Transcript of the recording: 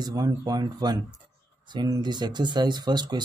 1.1. So in this exercise, first question.